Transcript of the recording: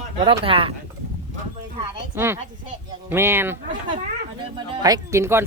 บ่ต้องถ่า แม่น ไผกินก่อน